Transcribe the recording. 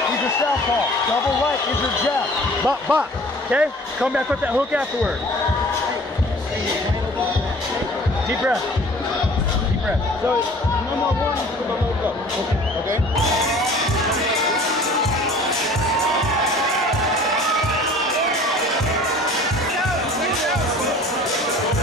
He's your southpaw. Double right is your jab. Bop, bop. Okay? Come back with that hook afterward. Deep breath. Deep breath. So, no more warnings for the low blow. Okay?